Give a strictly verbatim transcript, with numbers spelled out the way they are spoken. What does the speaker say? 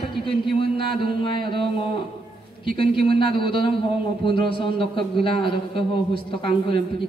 Kikun kimunna dungai adongo kikun kimunna dudom ho ngo pundro son dokap gula adok ho husto kang kurem.